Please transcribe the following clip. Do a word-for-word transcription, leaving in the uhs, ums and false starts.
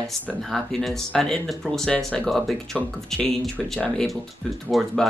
Than happiness. And in the process I got a big chunk of change which I'm able to put towards my